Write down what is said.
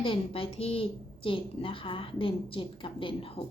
เด่นไปที่ 7 นะคะ เด่น 7 กับเด่น 6